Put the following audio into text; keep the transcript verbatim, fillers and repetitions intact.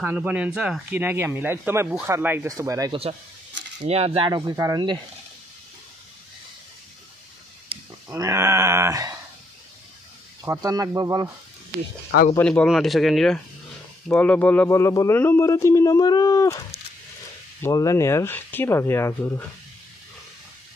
खानुपर्ने हुन्छ, किनकि हामीलाई एकदमै बुखार लागेको जस्तो भइरहेको छ यहाँ जाडोको कारणले। खतरनाक बबल आगो पनि बल्न आँटिसक्यो यहाँनिर। बल्ल बल्ल बल्ल बल्ल, नमर तिमी नमर, बल्दैन यार, के भएको यो आगोहरू।